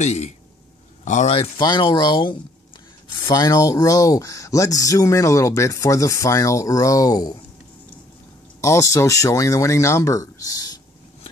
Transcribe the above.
All right, final row. Final row. Let's zoom in a little bit for the final row. Also showing the winning numbers.